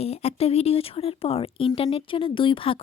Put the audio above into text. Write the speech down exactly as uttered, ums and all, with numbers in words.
একটা ভিডিও ছড়ার পর ইন্টারনেট যেন দুই ভাগ।